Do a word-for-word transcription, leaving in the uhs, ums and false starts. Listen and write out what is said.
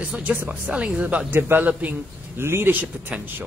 It's not just about selling, it's about developing leadership potential.